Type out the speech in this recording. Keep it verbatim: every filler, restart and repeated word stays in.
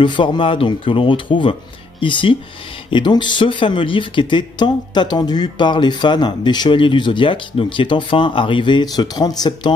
Le format donc que l'on retrouve ici. Et donc ce fameux livre qui était tant attendu par les fans des Chevaliers du Zodiaque, donc qui est enfin arrivé ce trente septembre.